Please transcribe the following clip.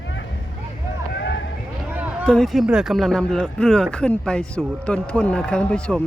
ตอนนี้ทีมเรือกำลังนำเรือขึ้นไปสู่ต้นทุ่นนะคะท่านผู้ชม